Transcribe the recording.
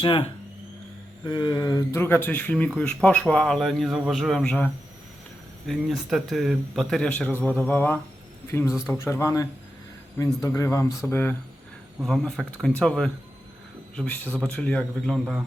Druga część filmiku już poszła, ale nie zauważyłem, że niestety bateria się rozładowała. Film został przerwany, więc dogrywam sobie wam efekt końcowy, żebyście zobaczyli, jak wygląda.